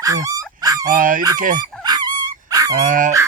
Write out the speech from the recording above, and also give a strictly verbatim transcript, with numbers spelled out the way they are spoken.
아, 이렇게 아,